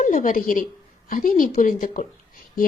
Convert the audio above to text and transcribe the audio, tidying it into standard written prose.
சொல்ல வருகிறேன். அதை நீ புரிந்து கொள்.